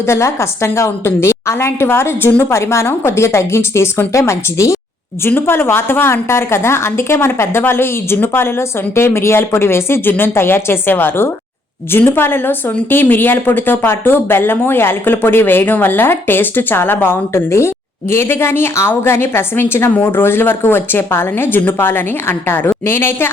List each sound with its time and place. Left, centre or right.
0.1 s a woman's voice: left
5.2 s a woman's voice: left